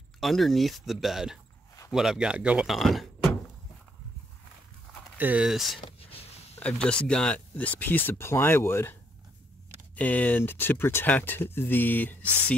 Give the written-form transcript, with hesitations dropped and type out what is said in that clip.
Underneath the bed, what I've got going on is I've just got this piece of plywood, and to protect the